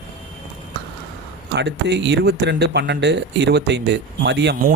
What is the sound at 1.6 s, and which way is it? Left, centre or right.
Speech, right.